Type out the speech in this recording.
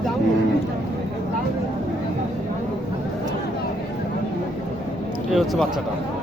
এই হচ্ছে বাচ্চাটা।